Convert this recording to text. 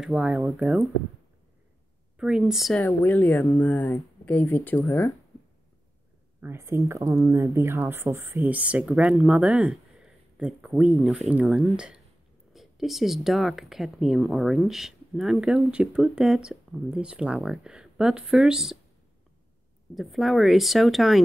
While ago. Prince William gave it to her, I think on behalf of his grandmother, the Queen of England. This is dark cadmium orange, and I'm going to put that on this flower. But first, the flower is so tiny.